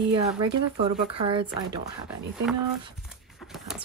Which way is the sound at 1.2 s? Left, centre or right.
Centre.